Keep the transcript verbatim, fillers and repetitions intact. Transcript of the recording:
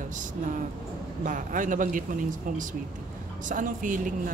Na ba, ay, nabanggit mo na yung Home Sweetie. Sa anong feeling na?